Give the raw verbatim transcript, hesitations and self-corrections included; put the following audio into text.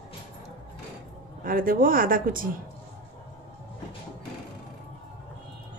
আর দেবো আদা কুচি।